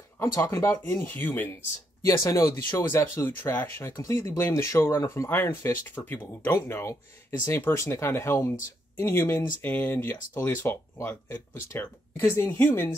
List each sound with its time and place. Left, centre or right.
0.2 s speech: left
2.0 s speech: left